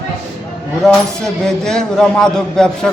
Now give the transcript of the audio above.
ওরা হচ্ছে বেঁধে ওরা মাদক ব্যবসা।